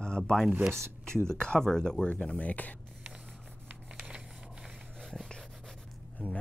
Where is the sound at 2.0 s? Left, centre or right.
Left.